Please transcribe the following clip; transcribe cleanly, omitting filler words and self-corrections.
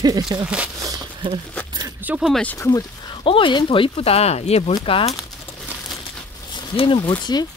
소파만 시커먼. 어머, 얘는 더 이쁘다. 얘 뭘까? 얘는 뭐지?